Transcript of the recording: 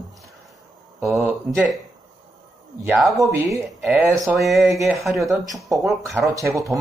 이제 야곱이 에서에게 하려던 축복을 가로채고.